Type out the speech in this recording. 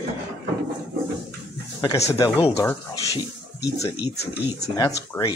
Like I said, that little dark girl, she eats and eats and eats, and that's great.